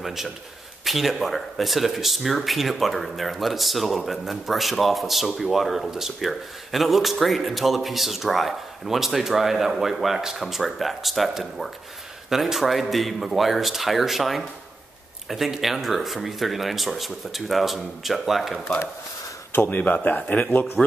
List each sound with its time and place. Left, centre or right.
0.0 s a man's voice: centre
19.5 s speech: left